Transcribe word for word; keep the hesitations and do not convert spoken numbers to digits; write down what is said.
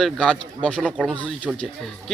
গাছ বসানো কর্মসূচি চলছে। কি?